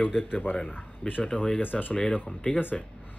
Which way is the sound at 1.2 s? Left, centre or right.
Left.